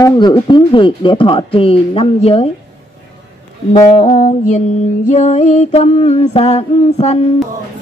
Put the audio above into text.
Ngôn ngữ tiếng Việt để thọ trì năm giới. Một nhìn giới cấm sát sanh.